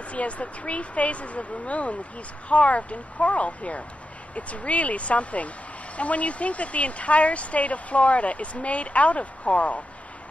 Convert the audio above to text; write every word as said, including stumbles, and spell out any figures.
He has the three phases of the moon that he's carved in coral here. It's really something. And when you think that the entire state of Florida is made out of coral,